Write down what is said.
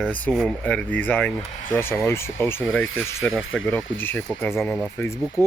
Sumum R-Design, przepraszam, Ocean Race też 14 roku, dzisiaj pokazano na Facebooku.